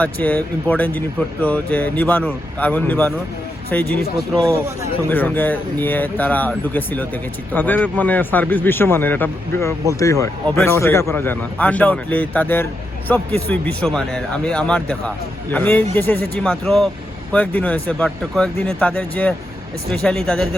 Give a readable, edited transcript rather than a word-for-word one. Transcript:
আছে ইম্পর্টেন্ট জিনিসপত্র যে নিবানো, আগুন নিবানো, সেই জিনিসপত্র সঙ্গে সঙ্গে নিয়ে তারা ঢুকেছিল, দেখেছি তখন। তাদের মানে সার্ভিস বিশ্বমানের, এটা বলতেই হয়, এটা অবশ্যই। অস্বীকার করা যায় না। আনডাউটলি তাদের সব কিছুই বিশ্বমানের। আমি আমার দেখা, আমি এই দেশে এসেছি মাত্র কয়েকদিন হয়েছে, বাট কয়েকদিনে তাদের যে স্পেশালি তাদের যে